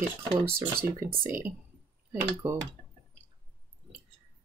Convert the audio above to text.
Get closer so you can see. There you go.